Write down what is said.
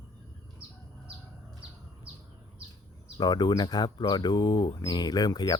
รอดูนะครับ รอดูนี่เริ่มขยับ